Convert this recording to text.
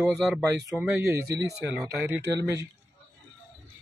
2200 में ये easily cell होता है रिटेल में जी।